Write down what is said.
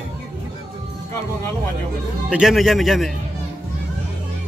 ꓖꓯ ꓟꓲ ꓖꓯ ꓟꓲ ꓖꓯ ꓟꓲ꓿